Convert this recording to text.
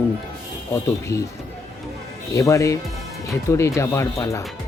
কত ভিড়। এবারে ভেতরে যাবার পালা।